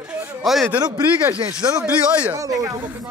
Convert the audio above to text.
Olha, dando briga, gente, dando briga, olha.